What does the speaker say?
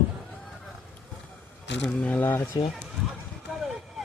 এখানে মেলা আছে।